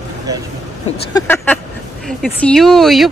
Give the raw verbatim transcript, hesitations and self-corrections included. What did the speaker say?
It's you. You.